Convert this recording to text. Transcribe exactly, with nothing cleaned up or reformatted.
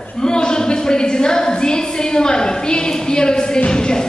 Может быть проведена в день соревнований перед первой встречей участников.